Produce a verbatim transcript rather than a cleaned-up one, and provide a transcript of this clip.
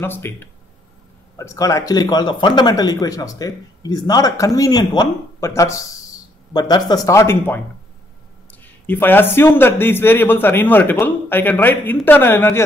Of state. It's called actually called the fundamental equation of state. It is not a convenient one, but that's but that's the starting point. If I assume that these variables are invertible, I can write internal energy.